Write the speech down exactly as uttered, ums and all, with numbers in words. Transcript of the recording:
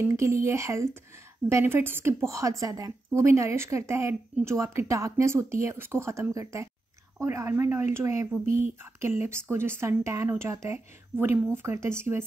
के लिए health benefits इसके बहुत ज़्यादा हैं। वो भी नरिश करता है, जो आपकी डार्कनेस होती है उसको ख़त्म करता है। और आलमंड ऑयल जो है वो भी आपके लिप्स को जो सन टैन हो जाता है वो रिमूव करता है, जिसकी वजह।